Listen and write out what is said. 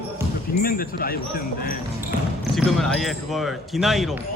그 big man 대처를 아예 못했는데 지금은 아예 그걸 deny로.